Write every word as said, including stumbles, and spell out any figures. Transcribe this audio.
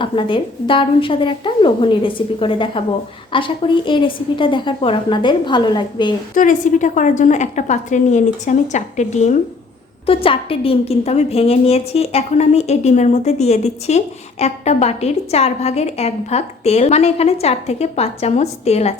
আপনাদের দারুণ স্বাদের একটা লোভনীয় রেসিপি করে দেখাবো। আশা করি এই রেসিপিটা দেখার পর আপনাদের ভালো লাগবে। তো রেসিপিটা করার জন্য একটা পাত্রে নিয়ে নিচ্ছি আমি চারটে ডিম। তো চারটে ডিম কিন্তু আমি ভেঙে নিয়েছি। এখন আমি এই ডিমের মধ্যে দিয়ে দিচ্ছি একটা বাটির চার ভাগের এক ভাগ তেল, মানে এখানে চার থেকে পাঁচ চামচ তেল আছে।